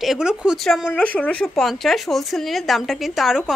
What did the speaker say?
এগুলো খুচরা মূল্য 1650, হোলসেল নিলে দামটা কিন্তু আরও কম।